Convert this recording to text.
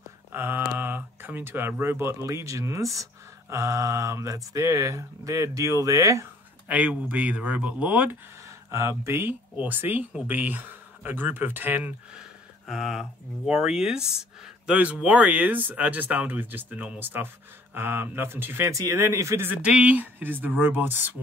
Coming to our Robot Legions. That's their deal there. A will be the Robot Lord. B or C will be a group of 10 warriors. Those warriors are just armed with just the normal stuff. Nothing too fancy. And then if it is a D, it is the Robot Swarm.